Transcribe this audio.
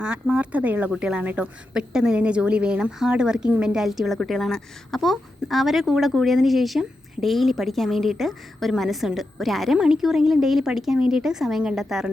ആത്മാർത്ഥതയുള്ള കുട്ടികളാണ് കേട്ടോ. പെട്ടെന്ന് തന്നെ ജോലി വേണം, hard working mentality ഉള്ള കുട്ടികളാണ്. അപ്പോൾ അവരെ കൂടെ കൂടിയതിന് ശേഷം ഡെയിലി പഠിക്കാൻ വേണ്ടിയിട്ട് ഒരു മനസ്സുണ്ട്. ഒരു അരമണിക്കൂറെങ്കിലും ഡെയിലി പഠിക്കാൻ വേണ്ടിയിട്ട് സമയം കണ്ടെത്താറുണ്ട്.